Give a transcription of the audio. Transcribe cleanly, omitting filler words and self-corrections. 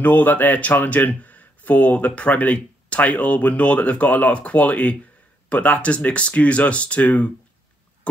Know that they're challenging for the Premier League title. We know that they've got a lot of quality, but that doesn't excuse us to